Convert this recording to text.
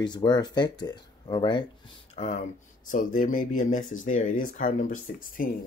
Were affected, all right? So there may be a message there. It is card number 16.